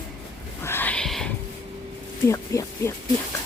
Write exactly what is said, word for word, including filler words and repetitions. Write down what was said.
เปียกเปียกเปียกเปียก